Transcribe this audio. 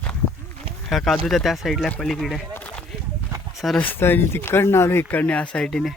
ह्या काजूच्या त्या साईडला पलीकडे असा रस्ता आहे आणि तिकडनं आलो, इकडनं या साईडने.